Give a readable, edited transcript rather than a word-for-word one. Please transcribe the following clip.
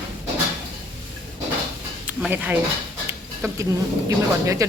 ไหมไทย ต้องกินกินไปก่อนเดี๋ยวจะ